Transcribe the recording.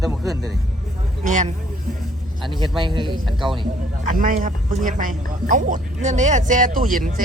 แต่เมื่อคืนตัวนี้ เมียน อันนี้เฮ็ดไหมคืออันเก่านี่ อันใหม่ครับเพิ่งเฮ็ดใหม่เอ้าเนี่ยเนี่ยแช่ตู้เย็นแช